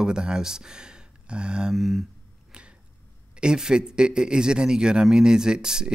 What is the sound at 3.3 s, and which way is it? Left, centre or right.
A man's voice, centre.